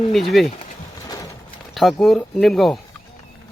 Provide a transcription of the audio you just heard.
निजवे, Thakur Nimgaon.